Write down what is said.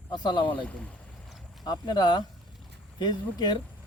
আসসালামু আলাইকুম। আপনারা ফেসবুকের